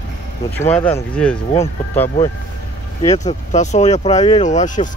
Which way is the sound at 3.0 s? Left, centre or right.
Left.